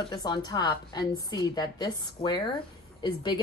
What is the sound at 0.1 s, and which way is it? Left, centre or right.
A woman's voice, centre.